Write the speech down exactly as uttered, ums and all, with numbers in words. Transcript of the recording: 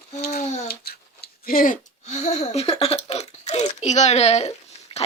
아. 이거를.